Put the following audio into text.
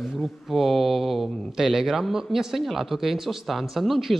Gruppo Telegram mi ha segnalato che in sostanza non ci